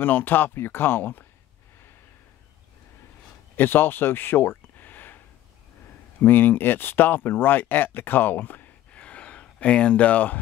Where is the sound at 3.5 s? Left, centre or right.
Left.